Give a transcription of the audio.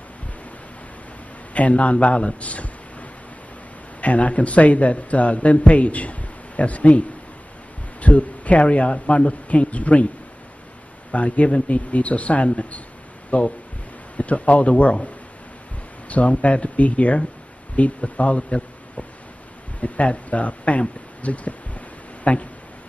and nonviolence. And I can say that Glenn Page has me to carry out Martin Luther King's dream by giving me these assignments to go into all the world. So I'm glad to be here, meet with all of the people in that family. Thank you.